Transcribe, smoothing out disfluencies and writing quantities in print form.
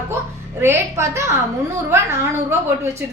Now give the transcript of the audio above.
இருக்கும். ரேட் பார்த்தா 300 ரூவா 400 ரூவா போட்டு வச்சிருந்தோம்.